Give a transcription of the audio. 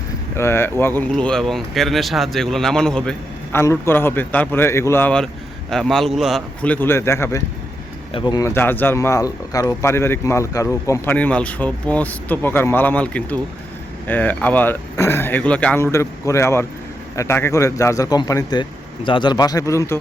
ওয়াগনগুলো এবং ক্রেনের সাহায্যে এগুলো নামানো হবে, আনলোড করা হবে। তারপরে এগুলো আবার মালগুলো খুলে খুলে দেখাবে এবং যার যার মাল, কারো পারিবারিক মাল, কারো কোম্পানির মাল, সমস্ত প্রকার মালামাল কিন্তু আবার এগুলোকে আনলোডের করে আবার টাকা করে যার যার কোম্পানিতে, যার যার বাসায় পর্যন্ত।